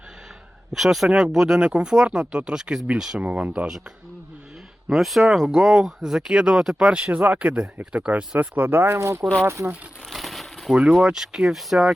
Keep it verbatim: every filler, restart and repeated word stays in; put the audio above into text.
Якщо Саньок буде некомфортно, то трошки збільшимо вантажик. Ну все, go закидувати перші закиди, як то кажуть, все складаємо акуратно. Кульочки всякі.